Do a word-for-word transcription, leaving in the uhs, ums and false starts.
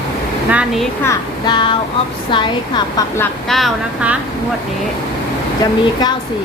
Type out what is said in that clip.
หน้านี้ค่ะ ดาวออกไซด์ค่ะ ปักหลัก เก้า นะคะ งวดนี้จะมี เก้า สี่